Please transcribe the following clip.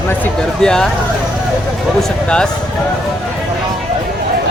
मरणाची गर्दी हा, बघू शकतास.